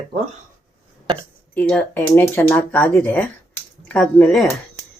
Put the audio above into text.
ಈಗ ಎಣ್ಣೆ ಚೆನ್ನಾಗಿ ಕಾದಿದೆ. ಕಾದ್ಮೇಲೆ.